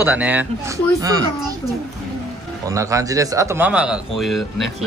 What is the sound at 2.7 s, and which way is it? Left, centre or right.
Speech, centre.